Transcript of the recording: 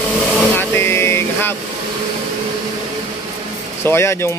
Ang ating hub. So ayan yung